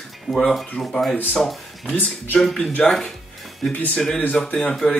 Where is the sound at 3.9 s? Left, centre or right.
Centre.